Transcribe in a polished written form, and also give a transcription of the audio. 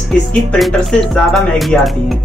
इसकी प्रिंटर से ज्यादा महंगी आती है।